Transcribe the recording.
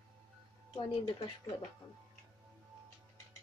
Well, I need the pressure plate back on.